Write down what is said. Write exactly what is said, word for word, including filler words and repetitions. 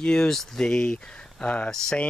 Use the uh, same